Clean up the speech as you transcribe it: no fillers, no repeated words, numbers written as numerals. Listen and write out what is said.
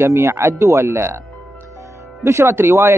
جميع الدول. نشرت رواية.